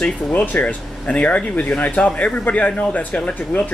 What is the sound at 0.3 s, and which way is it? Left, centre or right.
Speech, left.